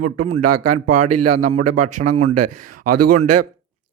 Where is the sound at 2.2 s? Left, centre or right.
Right.